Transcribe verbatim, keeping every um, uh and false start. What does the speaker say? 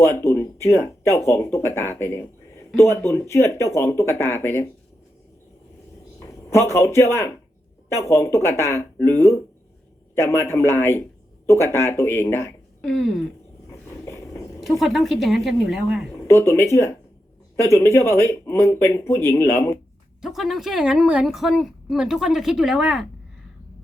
ตุนเชื่อเจ้าของตุ๊กตาไปแล้ว ตัวตุนเชื่อเจ้าของตุ๊กตาไปแล้ว เพราะเขาเชื่อว่าเจ้าของตุ๊กตาหรือจะมาทำลายตุ๊กตาตัวเองได้ อืม ทุกคนต้องคิดอย่างนั้นกันอยู่แล้วค่ะ ตัวตุนไม่เชื่อตัวตุนไม่เชื่อว่าเฮ้ยมึงเป็นผู้หญิงเหรอมึง ทุกคนต้องเชื่ออย่างนั้นเหมือนคนเหมือนทุกคนจะคิดอยู่แล้วว่า